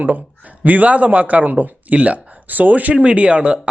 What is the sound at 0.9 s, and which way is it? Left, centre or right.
Speech, right.